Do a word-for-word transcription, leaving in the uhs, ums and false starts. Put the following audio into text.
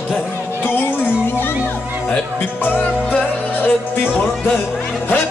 To you. Happy birthday, happy birthday.